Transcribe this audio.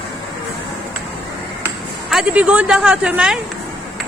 Hadi bir gol daha at Ömer.